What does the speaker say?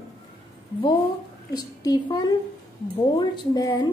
वो Stefan Boltzmann.